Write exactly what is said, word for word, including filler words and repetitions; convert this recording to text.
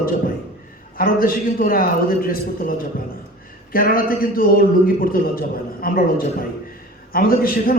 লজ্জা পাই। আরব দেশে কিন্তু ওরা ওদের ড্রেস পরতে লজ্জা পায় না। কেরালাতে কিন্তু ওর লুঙ্গি পরতে লজ্জা পায় না, আমরা লজ্জা পাই। আমাদেরকে শেখানো।